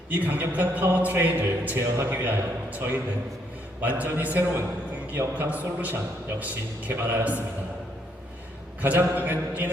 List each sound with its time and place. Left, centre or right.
0.1 s a man's voice: right
8.8 s a man's voice: right